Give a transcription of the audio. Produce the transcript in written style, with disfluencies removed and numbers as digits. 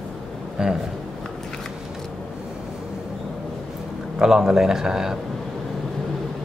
ก็ลองกันเลยนะครับ